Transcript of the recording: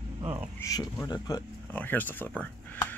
Oh, shoot, where did I put? Oh, here's the flipper.